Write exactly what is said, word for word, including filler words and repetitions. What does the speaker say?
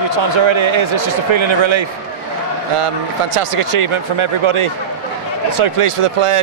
Few times already, it is. It's just a feeling of relief. Um, fantastic achievement from everybody. So pleased for the players.